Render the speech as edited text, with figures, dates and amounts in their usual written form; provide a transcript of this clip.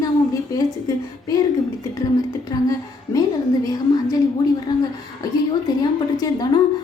அப்படியே பேச்சுக்கு பேருக்கு இப்படி திட்டுற மாதிரி திட்டுறாங்க. மேலேருந்து வேகமாக அஞ்சலி ஓடி வர்றாங்க. ஐயோ தெரியாமல் பட்டுச்சே தனம்.